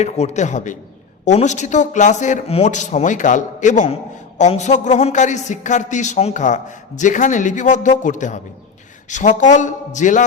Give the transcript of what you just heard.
করতে হবে। অনুষ্ঠিত ক্লাসের মোট সময়কাল এবং অংশগ্রহণকারী শিক্ষার্থীর সংখ্যা যেখানে লিপিবদ্ধ করতে হবে। সকল জেলা।